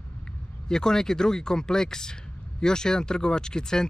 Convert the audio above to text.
Je ko neki drugi kompleks, još jedan trgovački centar.